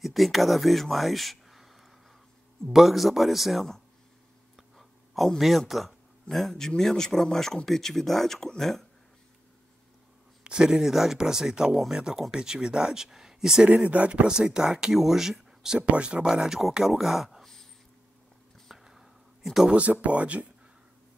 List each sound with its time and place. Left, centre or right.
0.0 s speech: centre
4.7 s a sound: centre
5.4 s speech: centre
10.4 s speech: centre
13.8 s speech: right; by 15.8 s centre
15.8 s speech: right
16.3 s speech: centre
18.9 s a sound: centre
19.7 s speech: right